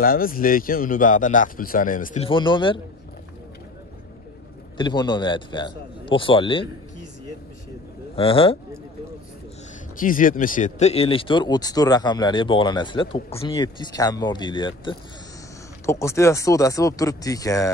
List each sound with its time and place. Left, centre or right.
0.0 s a man's voice: left
4.7 s speech: centre
8.2 s a man's voice: centre
9.9 s speech: left; by 17.7 s centre